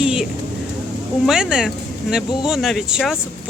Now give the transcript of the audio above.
І у мене не було навіть часу.